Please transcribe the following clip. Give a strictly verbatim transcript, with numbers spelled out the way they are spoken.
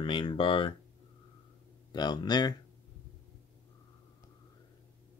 Main bar down there.